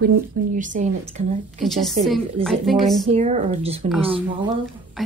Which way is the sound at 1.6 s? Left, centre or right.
Centre.